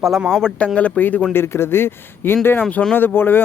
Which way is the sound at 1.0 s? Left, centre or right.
Left.